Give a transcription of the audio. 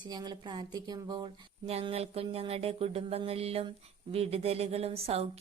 ഞങ്ങൾ പ്രാർത്ഥിക്കുമ്പോൾ ഞങ്ങൾക്കും ഞങ്ങളുടെ കുടുംബങ്ങളിലും വിടുതലുകളും സൗഖ്യ.